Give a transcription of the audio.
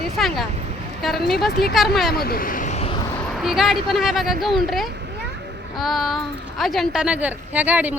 ते सांगा, कारण मी बसली करमाळ्यामधून. ही गाडी पण आहे बघा गौंडरे अजंठा नगर ह्या गाडीमध्ये.